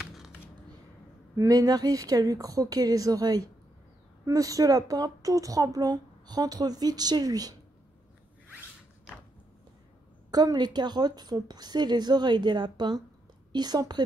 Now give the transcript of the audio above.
Mais n'arrive qu'à lui croquer les oreilles. Monsieur Lapin, tout tremblant, rentre vite chez lui. Comme les carottes font pousser les oreilles des lapins, il s'en